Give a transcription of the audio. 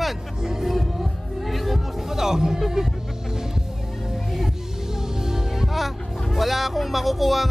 Ubusin ko to. Ah, wala akong makukuha.